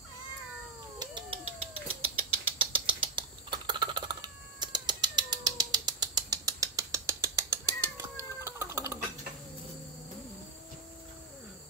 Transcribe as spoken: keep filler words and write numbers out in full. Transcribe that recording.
(no speech)